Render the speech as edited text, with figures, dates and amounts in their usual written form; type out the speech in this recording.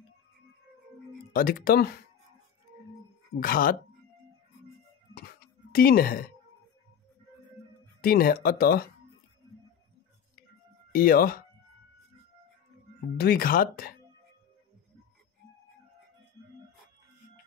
अधिकतम घात 3 है, 3 है, अतः यह द्विघात।